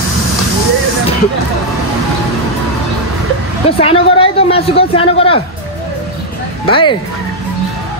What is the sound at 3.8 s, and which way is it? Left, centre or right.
A man's voice, centre.